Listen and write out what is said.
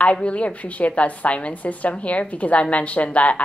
I really appreciate the assignment system here because I mentioned that